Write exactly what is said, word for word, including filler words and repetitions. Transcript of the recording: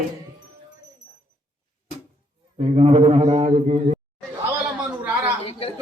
శ్రీ గణపతి మహారాజు. రావాలమ్మా, నువ్వు రారా.